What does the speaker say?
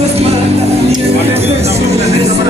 Espalda y el.